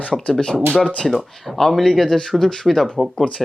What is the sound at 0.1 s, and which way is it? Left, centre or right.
Speech, centre.